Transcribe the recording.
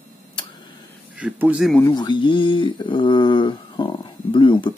Je vais poser mon ouvrier. Oh, bleu, on peut